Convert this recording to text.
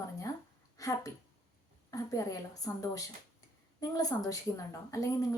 പറഞ്ഞാൽ happy. Happy അറിയാലോ, സന്തോഷം. നിങ്ങൾ സന്തോഷിക്കുന്നുണ്ടോ? അല്ലെങ്കിൽ നിങ്ങൾ